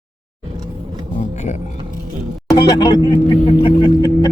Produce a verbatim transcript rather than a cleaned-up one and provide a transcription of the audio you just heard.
Okay.